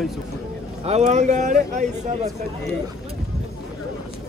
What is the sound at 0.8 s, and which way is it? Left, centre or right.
Speech, right.